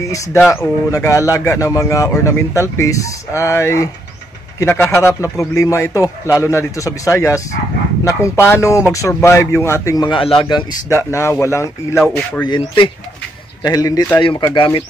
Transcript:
Isda o nag-aalaga ng mga ornamental fish ay kinakaharap na problema ito, lalo na dito sa Visayas, na kung paano mag-survive yung ating mga alagang isda na walang ilaw o kuryente dahil hindi tayo makagamit.